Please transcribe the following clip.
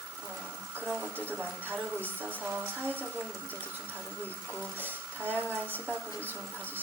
그런 것들도 많이 다루고 있어서 사회적인 문제도 좀 다루고 있고 다양한 시각으로 좀 봐주시면.